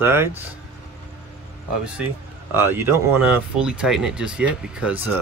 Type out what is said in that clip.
Sides, obviously. You don't want to fully tighten it just yet because